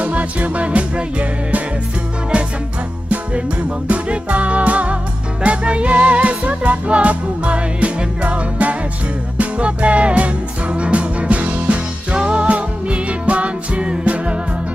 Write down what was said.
มาเชื่อมาเห็นพระเยซูได้สัมผัสด้วยมือมองดูด้วยตา แต่พระเยซูตรัสว่าผู้ไม่เห็นเราแต่เชื่อก็เป็นสุขจงมีความเชื่อ